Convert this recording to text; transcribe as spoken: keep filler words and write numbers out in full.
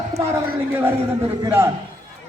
குமார் அவர்கள் இங்கே வருகை தந்திருக்கிறார்.